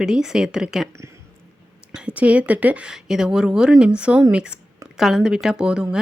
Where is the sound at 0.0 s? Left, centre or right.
Centre.